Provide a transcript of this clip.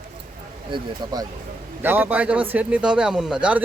এই যে এটা পায়জামা, জামা পায়জামা সেট নিতে হবে এমন না, যার।